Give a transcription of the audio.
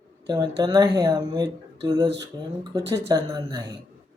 ते म्हणतात, नाही, आम्ही तुला सोडून कुठे जाणार नाही.